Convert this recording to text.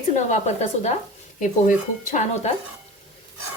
न वापरता सुद्धा हे पोहे खूप छान होतात.